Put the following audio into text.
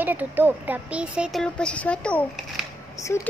Dah tutup, tapi saya terlupa sesuatu. Sudu.